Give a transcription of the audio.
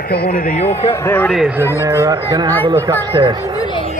I wanted a Yorker. There it is, and they're going to have a look upstairs.